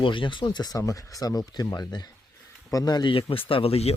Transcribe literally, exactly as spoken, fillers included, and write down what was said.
Положення сонця саме, саме оптимальне. Панелі, як ми ставили, є.